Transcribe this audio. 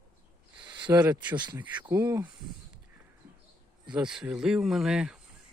Серед часничку зацвіли в мене.